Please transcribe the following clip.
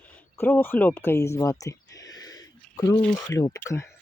Кровохльопка її звати. Кровохльопка.